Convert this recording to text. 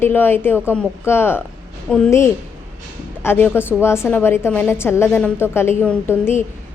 లో అయితే ఒక మొక్క ఉంది. అది ఒక సువాసన భరితమైన చల్లదనంతో కలిగి ఉంటుంది.